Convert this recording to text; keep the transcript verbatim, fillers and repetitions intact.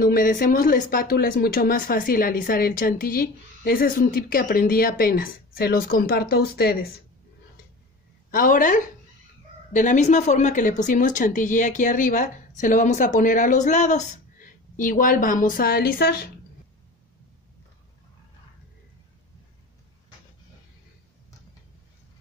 Humedecemos la espátula es mucho más fácil alisar el chantilly. Ese es un tip que aprendí apenas, se los comparto a ustedes. Ahora, de la misma forma que le pusimos chantilly aquí arriba, se lo vamos a poner a los lados. Igual vamos a alisar.